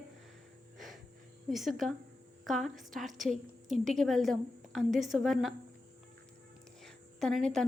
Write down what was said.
విసుగ్గా car start చెయ్, ఇంటికి వెళ్దాం అంది సువర్ణ. తనని తను.